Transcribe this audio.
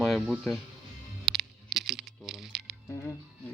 Має бути чуть-чуть в сторону. Угу.